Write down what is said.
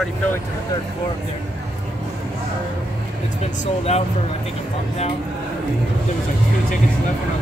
Already filling to the third floor up there. It's been sold out for I think a month now. There was like 2 tickets left when I